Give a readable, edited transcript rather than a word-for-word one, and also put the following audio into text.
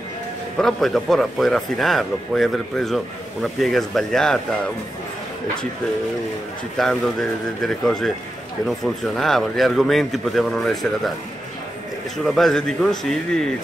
Però poi dopo puoi raffinarlo, puoi aver preso una piega sbagliata, citando delle cose che non funzionavano, gli argomenti potevano non essere adatti. E sulla base di consigli.